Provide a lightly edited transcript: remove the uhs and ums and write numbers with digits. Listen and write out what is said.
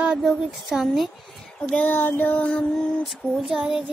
आप लोगों के सामने। अगर आप लोग हम स्कूल जा रहे थे।